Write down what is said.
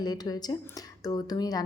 Late হয়েছে, তো তুমি।